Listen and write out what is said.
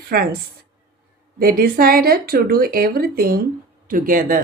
Friends. They decided to do everything together.